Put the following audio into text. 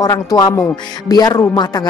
Orang tuamu, biar rumah tangga.